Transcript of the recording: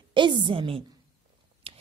الزمن.